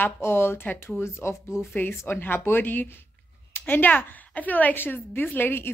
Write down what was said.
Up all tattoos of Blueface on her body. And yeah, I feel like this lady is